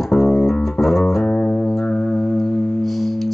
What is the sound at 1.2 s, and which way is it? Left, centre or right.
Music, left.